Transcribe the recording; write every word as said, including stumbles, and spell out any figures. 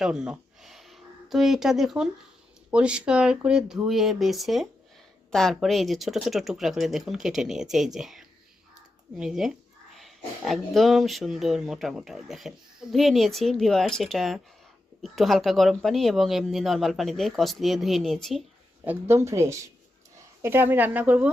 অন্য। তো এটা দেখুন পরিষ্কার করে ধুয়ে বেছে তারপরে এই যে ছোট ছোট টুকরা করে দেখুন কেটে নিয়েছে। এই যে এই যে একদম সুন্দর মোটা মোটাই দেখেন ধুয়ে নিয়েছি ভিউয়ার্স। এটা একটু হালকা গরম পানি এবং এমনি নর্মাল পানি দিয়ে কষলিয়ে ধুয়ে নিয়েছি, একদম ফ্রেশ। এটা আমি রান্না করব।